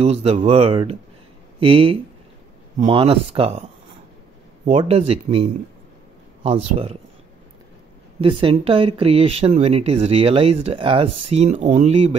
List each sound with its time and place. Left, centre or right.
0.0 s speech: right
4.6 s speech: right
8.2 s speech: centre